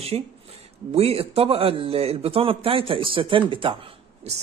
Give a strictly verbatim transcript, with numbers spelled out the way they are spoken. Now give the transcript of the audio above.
ماشي. والطبقة البطانة بتاعتها الستان بتاعها.